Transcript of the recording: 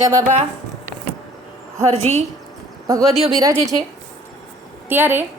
બાબા, હરજી ભગવદીઓ બિરાજે છે. ત્યારે.